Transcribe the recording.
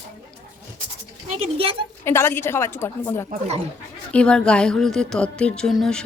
দাদা দিদি সবাই চুপ কর, মুখ বন্ধ রাখ। এবার গায়ে হলুদের তত্ত্বের জন্য।